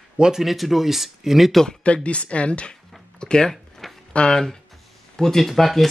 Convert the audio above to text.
What we need to do is you need to take this end, okay, and put it back.